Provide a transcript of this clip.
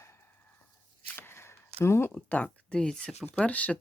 Ну, так, дивіться, по-перше,